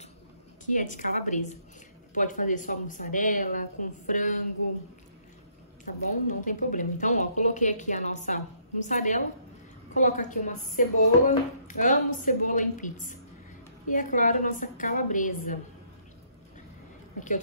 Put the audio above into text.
Que é de calabresa. Pode fazer só mussarela, com frango, tá bom? Não tem problema. Então, ó, coloquei aqui a nossa mussarela, coloco aqui uma cebola, amo cebola em pizza. E, é claro, a nossa calabresa. Aqui eu